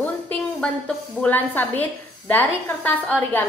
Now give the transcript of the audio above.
Gunting bentuk bulan sabit dari kertas origami.